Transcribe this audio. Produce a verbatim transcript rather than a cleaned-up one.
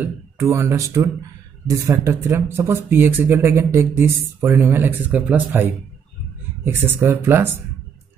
To understood this factor theorem. Suppose px equal to, again take this polynomial x square plus five, x square plus.